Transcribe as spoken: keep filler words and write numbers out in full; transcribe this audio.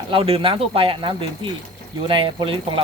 เราดื่มน้ำทั่วไปอะน้ำดื่มที่อยู่ในโพลิสของเรา